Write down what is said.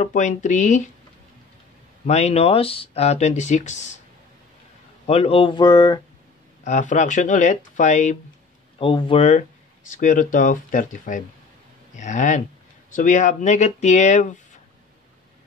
4.3 minus 26 all over fraction ulit, 5 over square root of 35. Yan. So we have negative.